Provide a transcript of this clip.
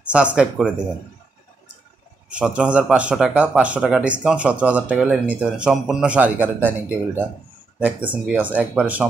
Subscribe করে দেবেন। 17,500 টাকা, 500 টাকা ডিসকাউন্ট, 17,000 টাকা হলে নিতে পারেন। সম্পূর্ণ শাড়ি কাঠের ডাইনিং টেবিলটা দেখতেছেন ভিউয়ার্স, একবারে।